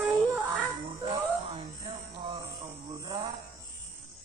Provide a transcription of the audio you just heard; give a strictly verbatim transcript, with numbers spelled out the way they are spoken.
Ayo atuh. Budak mah ke budak.